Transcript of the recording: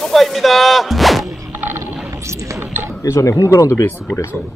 통과입니다. 예전에 홈그라운드 베이스볼에서.